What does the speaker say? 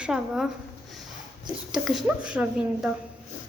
Warszawa. To jest jakaś nowsza winda.